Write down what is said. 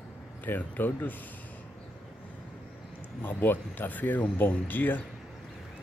Tenham todos uma boa quinta-feira, um bom dia.